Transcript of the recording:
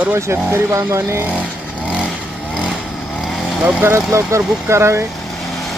सर्व शेतकरी बांधवांनी लवकरात लवकर बुक करावे.